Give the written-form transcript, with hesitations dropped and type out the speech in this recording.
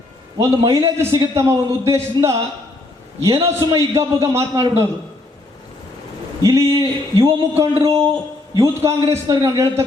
ಒಂದು ಮೈಲೇಜ್ ಸಿಗುತ್ತಮ್ಮ ಒಂದು ಉದ್ದೇಶದಿಂದ ಏನೋ ಸುಮ್ಮನೆ ಹಿಗ್ಗಾಬುಗ್ಗ ಮಾತನಾಡ್ಬಿಡೋದು. ಇಲ್ಲಿ ಯುವ ಮುಖಂಡರು, ಯೂತ್ ಕಾಂಗ್ರೆಸ್ನವ್ರಿಗೆ ನಾನು ಹೇಳ್ತಕ್ಕಂಥ.